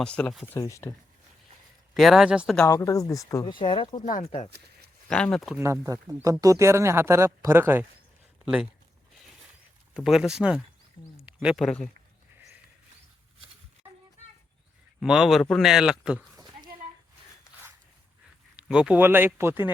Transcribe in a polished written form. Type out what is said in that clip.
मस्त लागतो, चविष्ट. तेरा हा जास्त गावाकडेच दिसतो. म्हणजे शहरात कुठं आणतात? काय माहित कुठून आणतात, पण तो तेरा आणि हा तेरा फरक आहे लय. तू बघतस ना, लय फरक आहे. मग भरपूर न्यायला लागतं. गोपू बोलला एक पोती.